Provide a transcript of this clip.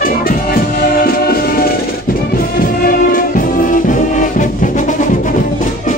(no speech)